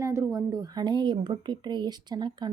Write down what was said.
ಏನಾದರೂ ಒಂದು ಹಣೆಗೆ ಬೊಟ್ಟಿಟ್ಟರೆ ಎಷ್ಟು ಚೆನ್ನಾಗಿ.